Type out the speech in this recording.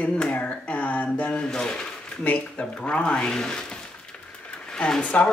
In there, and then it'll make the brine. And sour.